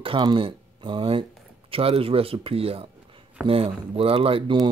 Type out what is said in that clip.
Comment, all right? Try this recipe out. Now, what I like doing